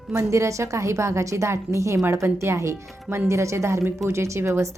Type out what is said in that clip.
मंदिराच्या काही भागाची धाटणी हेमाडपंथी आहे. मंदिराचे धार्मिक पूजेची व्यवस्था.